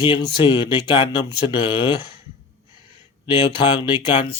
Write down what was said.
พียงสื่อในการนำเสนอ แนวทางในการ